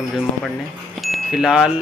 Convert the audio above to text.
जुम्मा पढ़ने। फ़िलहाल।